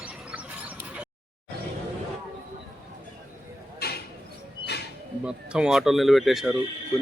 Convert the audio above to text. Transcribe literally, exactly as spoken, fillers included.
మొత్తం ఆటోలు నిలబెట్టేశారు.